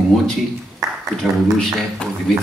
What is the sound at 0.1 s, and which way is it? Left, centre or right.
Speech, centre.